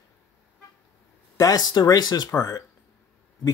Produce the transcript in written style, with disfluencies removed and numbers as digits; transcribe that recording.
That's the racist part.